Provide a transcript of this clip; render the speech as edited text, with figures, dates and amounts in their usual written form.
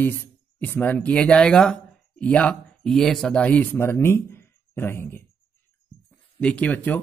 स्मरण किया जाएगा या ये सदा ही स्मरणीय रहेंगे। देखिए बच्चों।